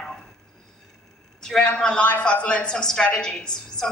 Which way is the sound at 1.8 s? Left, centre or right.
Centre.